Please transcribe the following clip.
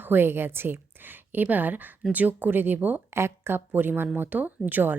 হয়ে গেছে। এবার যোগ করে দেব 1 কাপ পরিমাণ মতো জল।